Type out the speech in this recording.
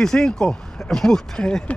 5. Embuste.